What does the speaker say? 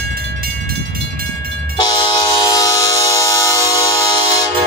(no speech)